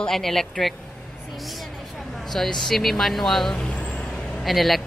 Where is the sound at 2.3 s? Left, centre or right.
Centre.